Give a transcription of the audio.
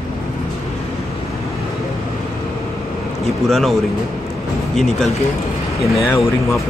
ये पुराना ओरिंग है, ये निकल के ये नया ओरिंग वहाँ।